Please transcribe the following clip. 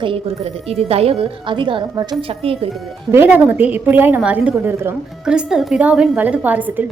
கையை குறிக்கிறது. இது தயவு, அதிகாரம் மற்றும் சக்தியை குறிக்கிறது. வேதாகமத்தில் இப்படியாய் நாம் அறிந்து கொண்டிருக்கிறோம், கிறிஸ்து பிதாவின் வலது பாரிசத்தில்.